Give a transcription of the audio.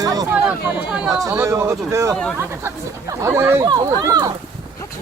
다치세요. 아니,